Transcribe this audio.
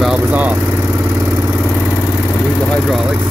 Valve is off. I move the hydraulics.